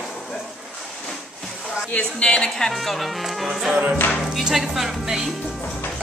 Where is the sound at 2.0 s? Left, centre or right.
Left.